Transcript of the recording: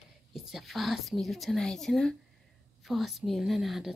It's a fast meal tonight, you know. Fast meal, Nana do.